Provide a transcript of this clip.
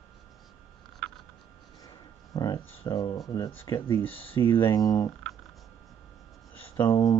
Right, so let's get these sealing stones.